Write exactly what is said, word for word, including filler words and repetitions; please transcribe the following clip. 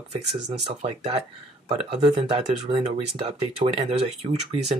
Fixes and stuff like that. But other than that, there's really no reason to update to it, and there's a huge reason.